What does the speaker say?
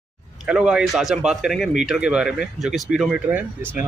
Hello guys, आज हम बात करेंगे मीटर के बारे में, जो कि स्पीडोमीटर है, जिसमें।